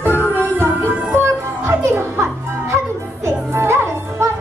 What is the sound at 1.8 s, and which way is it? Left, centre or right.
Music, right.